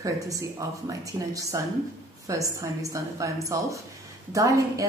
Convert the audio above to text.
Courtesy of my teenage son, first time he's done it by himself, dialing in.